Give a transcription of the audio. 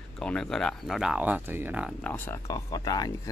Còn nếu nó đảo thì nó sẽ có trái như thế.